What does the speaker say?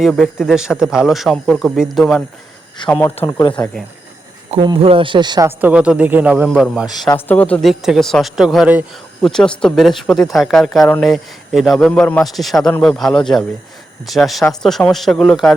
ব্যক্তিদের সাথে ভালো সম্পর্ক বিদ্যমান সমর্থন করে থাকে। কুম্ভ রাশির স্বাস্থ্যগত দিকে নভেম্বর মাস। স্বাস্থ্যগত দিক থেকে ষষ্ঠ ঘরে উচ্চস্থ বৃহস্পতি থাকার কারণে এই নভেম্বর মাসটি সাধারণভাবে ভালো যাবে, যা স্বাস্থ্য সমস্যাগুলো।